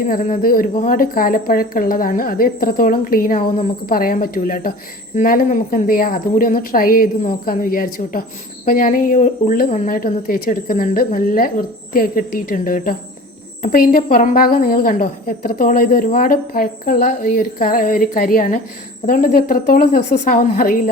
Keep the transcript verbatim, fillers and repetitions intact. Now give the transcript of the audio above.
എന്ന് പറയുന്നത് ഒരുപാട് കാലപ്പഴക്കമുള്ളതാണ്. അത് എത്രത്തോളം ക്ലീൻ ആവും നമുക്ക് പറയാൻ പറ്റൂല കേട്ടോ. എന്നാലും നമുക്ക് എന്ത് ചെയ്യാം, അതും കൂടി ഒന്ന് ട്രൈ ചെയ്ത് നോക്കാമെന്ന് വിചാരിച്ചു കേട്ടോ. അപ്പോൾ ഞാൻ ഈ ഉള്ളു നന്നായിട്ടൊന്ന് തേച്ചെടുക്കുന്നുണ്ട്. നല്ല വൃത്തിയായി കിട്ടിയിട്ടുണ്ട് കേട്ടോ. അപ്പോൾ ഇതിന്റെ പുറം ഭാഗം നിങ്ങൾ കണ്ടോ, എത്രത്തോളം ഇത് ഒരുപാട് പഴക്കമുള്ള ഈ ഒരു ഒരു കരിയാണ്. അതുകൊണ്ട് ഇത് എത്രത്തോളം സക്സസ് ആവുമെന്ന് അറിയില്ല.